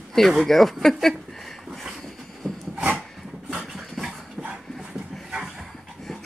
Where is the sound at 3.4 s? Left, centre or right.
Centre.